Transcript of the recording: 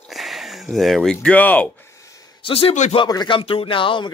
There we go. So simply put, we're going to come through now and we're